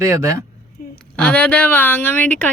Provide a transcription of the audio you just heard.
അതെ. അതെ അതെ, വാങ്ങാൻ വേണ്ടി.